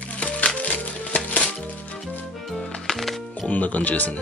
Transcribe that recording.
こんな感じですね。